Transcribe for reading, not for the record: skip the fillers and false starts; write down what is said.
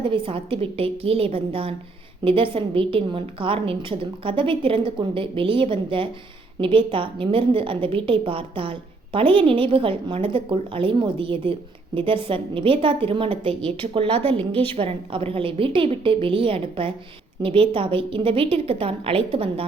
கதவை சாத்திவிட்டு கீழே வந்தான். நிதர்சன் வீட்டின் முன் கார் நின்றதும் கதவை திறந்து கொண்டு வெளியே வந்த நிவேதா நிமிர்ந்து அந்த வீட்டை பார்த்தாள். பழைய நினைவுகள் மனதுக்குள் அலைமோதியது. நிதர்சன் நிவேதா திருமணத்தை ஏற்றுக்கொள்ளாத லிங்கேஸ்வரன் அவர்களை வீட்டை விட்டு வெளியே அனுப்ப நிவேதாவை இந்த வீட்டிற்கு தான் அழைத்து வந்தான்.